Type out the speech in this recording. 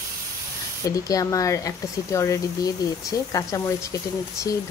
এদিকে আমার একটা সিটি অলরেডি দিয়ে দিয়েছে। কাঁচামরিচ কেটে নিচ্ছি।